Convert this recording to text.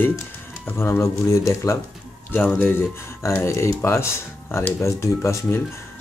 এখন আমরা ঘুরিয়ে দেখলাম যে আমাদের এই যে এই পাশ আর এই পাশ দুই পাশ মিল।